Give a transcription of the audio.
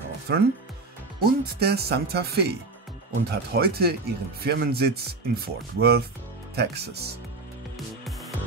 Northern und der Santa Fe und hat heute ihren Firmensitz in Fort Worth, Texas.